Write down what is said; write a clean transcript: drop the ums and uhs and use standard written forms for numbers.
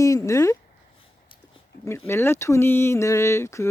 멜라토닌을